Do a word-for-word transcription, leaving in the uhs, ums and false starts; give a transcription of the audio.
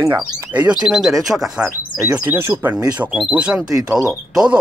Venga, ellos tienen derecho a cazar, ellos tienen sus permisos, concursan y todo, todo.